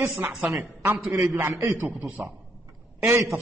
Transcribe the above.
Isnac samee, antu inay bimacnaa eytu kutusaa. Ey.